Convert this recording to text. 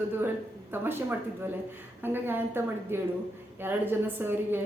ಅದು ತಮಾಷೆ ಮಾಡ್ತಿದ್ವಲ್ಲ. ಹಾಗಾಗಿ ಎಂತ ಮಾಡಿದ್ದು ಹೇಳು, ಎರಡು ಜನ ಸರಿಗೆ.